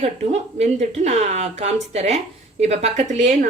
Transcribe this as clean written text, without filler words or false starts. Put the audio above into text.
வேகட்டும், வெந்துட்டு நான் காமிச்சு தரேன். இப்போ பக்கத்துலேயே நான்.